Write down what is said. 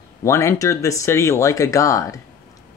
One entered the city like a god.